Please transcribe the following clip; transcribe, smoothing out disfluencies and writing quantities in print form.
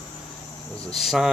There's a sign.